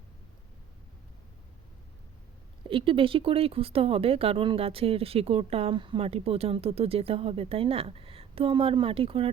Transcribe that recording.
একটু বেশি করেই খুঁজতে হবে, কারণ গাছের শিকড়টা মাটি পর্যন্ত তো যেতে হবে, তাই না? তো আমার মাটি খোঁড়া।